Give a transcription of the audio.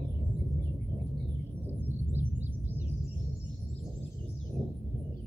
(no speech)